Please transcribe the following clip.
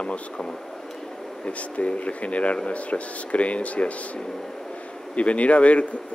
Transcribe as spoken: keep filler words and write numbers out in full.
Como este, regenerar nuestras creencias y, y venir a ver.